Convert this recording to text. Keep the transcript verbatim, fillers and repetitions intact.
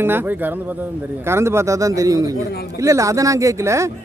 போய் கறந்து பார்த்தா தான் தெரியும். கறந்து பார்த்தா தான் தெரியும். இல்லை இல்லை, அதை நான் கேட்கல.